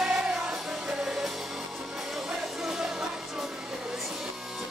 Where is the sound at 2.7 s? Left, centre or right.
Centre.